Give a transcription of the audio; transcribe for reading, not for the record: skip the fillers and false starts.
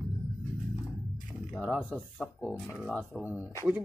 Penjara sesek kok melas wong.